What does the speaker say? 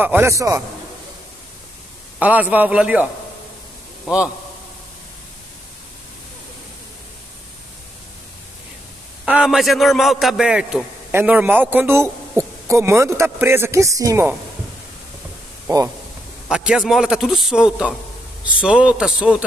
Olha só. Olha lá as válvulas ali, ó. Ó. Ah, mas é normal tá aberto. É normal quando o comando tá preso aqui em cima, ó. Ó. Aqui as molas tá tudo solto, ó. Solta, solta.